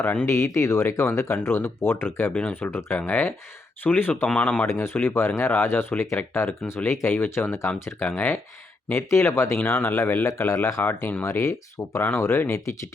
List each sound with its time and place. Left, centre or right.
0.0 s speech: left
0.3 s speech: left
4.4 s speech: centre
4.6 s speech: left
9.6 s speech: left
10.2 s speech: left
11.2 s speech: left